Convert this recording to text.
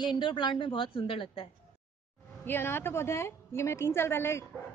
ये indoor plant में बहुत सुंदर लगता है। ये अनार का पौधा है, ये मैं 3 साल पहले।